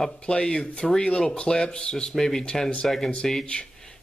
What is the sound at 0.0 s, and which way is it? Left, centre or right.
Speech, centre.